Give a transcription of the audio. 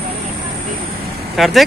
Kartik.